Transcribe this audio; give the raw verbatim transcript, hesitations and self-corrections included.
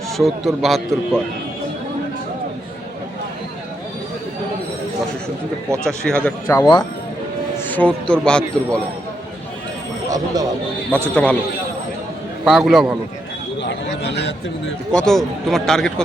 সত্তর বাহাত্তর কয়। দর্শক শুনছেন যে পঁচাশি হাজার চাওয়া, সত্তর বাহাত্তর বলে। বাছুরটা ভালো, পাগুলো ভালো। কত তোমার টার্গেট? কত?